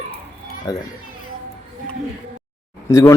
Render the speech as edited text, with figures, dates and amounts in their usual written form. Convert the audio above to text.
అదండి. ఇదిగోండి.